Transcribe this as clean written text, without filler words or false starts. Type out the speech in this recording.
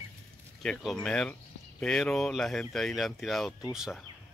Que comer, pero la gente ahí le han tirado tusa.